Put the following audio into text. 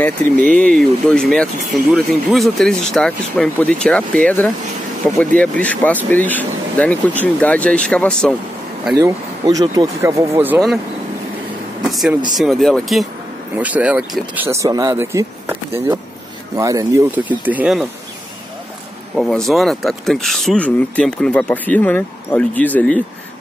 1,5 metro, 2 metros de fundura. Tem duas ou três estacas para poder tirar pedra, para poder abrir espaço para eles darem continuidade à escavação. Valeu? Hoje eu tô aqui com a vovozona, descendo de cima dela aqui. Vou mostrar ela aqui, eu tô estacionada aqui, entendeu? Uma área neutra aqui do terreno. Vovozona, tá com o tanque sujo, muito tempo que não vai pra firma, né? Olha o diesel ali.